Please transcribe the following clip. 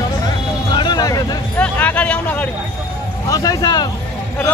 अगाडि आउनु, अगाडि। असै।